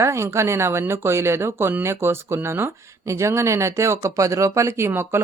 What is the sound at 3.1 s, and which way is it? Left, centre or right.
Speech, right.